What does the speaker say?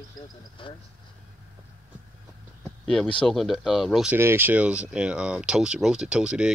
Yeah, we soaking the roasted eggshells and toasted egg.